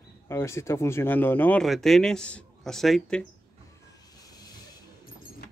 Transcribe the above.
A ver si está funcionando o no. Retenes, aceite.